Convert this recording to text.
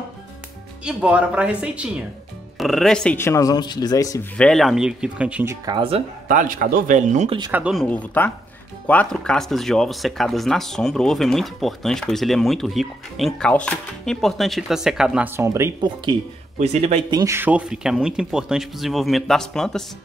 E bora pra receitinha. Receitinha, nós vamos utilizar esse velho amigo aqui do cantinho de casa, tá? Liquidificador velho, nunca liquidificador novo, tá? 4 cascas de ovos secadas na sombra. O ovo é muito importante, pois ele é muito rico em cálcio. É importante ele estar secado na sombra aí, por quê? Pois ele vai ter enxofre, que é muito importante para o desenvolvimento das plantas.